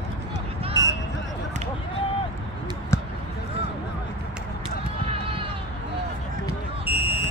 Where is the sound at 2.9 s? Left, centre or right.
Centre.